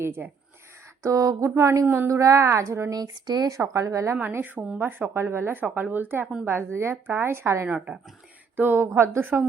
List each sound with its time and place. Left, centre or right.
0.0 s speech: right
1.0 s a sound: right
1.5 s speech: right
2.9 s speech: right
3.7 s speech: right
4.2 s speech: right
5.6 s a woman's voice: right
8.5 s speech: right